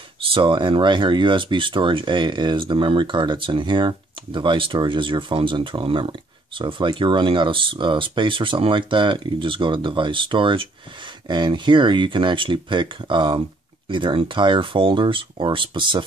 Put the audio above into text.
So, and right here, USB storage A is the memory card that's in here. Device storage is your phone's internal memory. So if like you're running out of space or something like that, you just go to device storage. And here you can actually pick either entire folders or specific.